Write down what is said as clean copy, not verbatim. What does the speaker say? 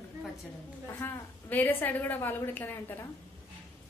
పచ్చడి. ఆహా, వేరే సైడ్ కూడా వాళ్ళు కూడా ఇట్లానే అంటారా?